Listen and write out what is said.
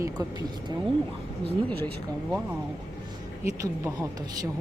Копійки. О, знижечка, вау. І тут багато всього.